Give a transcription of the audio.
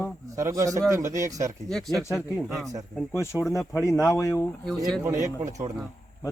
સરગવા શક્તિ બધી એક સરખી. એક સરખી ને? એક સરખી. અને કોઈ છોડને ફળી ના હોય એવું? એવું છે. એક પણ છોડ નહીં.